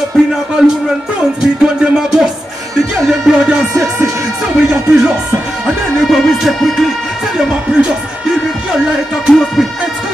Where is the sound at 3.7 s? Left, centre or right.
Right.